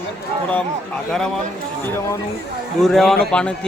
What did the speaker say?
થોડા આઘા રહેવાનું, સીટી રહેવાનું. દૂર રહેવાનું પાણીથી.